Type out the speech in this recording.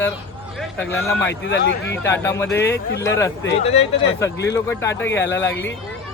तर सगळ्यांना माहिती झाली की टाटामध्ये चिल्लर असते, मग सगळी लोक टाटा घ्यायला लागली.